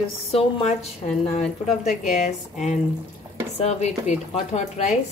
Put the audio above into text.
You so much, and now I'll put off the gas and serve it with hot hot rice.